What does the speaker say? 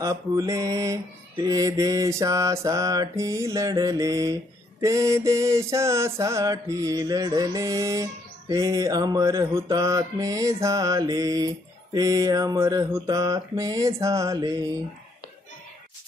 आपुले, ते देशासाठी लढले, ते देशासाठी लढले, ते अमर हुतात्मे झाले, ते अमर हुतात्मे झाले.